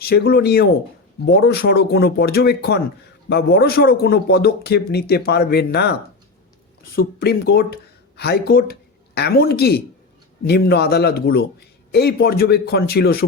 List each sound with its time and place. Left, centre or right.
0.0 s a man's voice: left
6.9 s a man's voice: left